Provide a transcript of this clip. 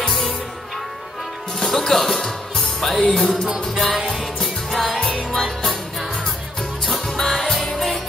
ทุกคน ไปอยู่ตรงไหนที่ไหนมาตั้งนานทำไมไม่